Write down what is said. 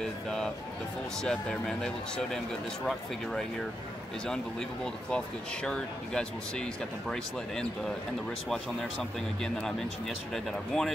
With the full set there, man. They look so damn good. This Rock figure right here is unbelievable. The cloth goods shirt, you guys will see he's got the bracelet and the wristwatch on there. Something, again, that I mentioned yesterday that I wanted.